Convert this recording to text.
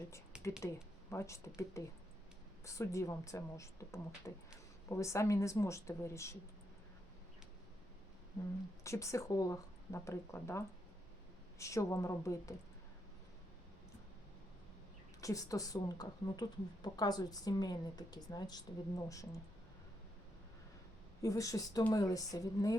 Піти, бачите, піти. В суді вам це можуть допомогти, бо ви самі не зможете вирішити. Чи психолог, наприклад, да? Що вам робити? Чи в стосунках. Ну, тут показують сімейні такі, знаєте, відношення. І ви щось втомилися від них.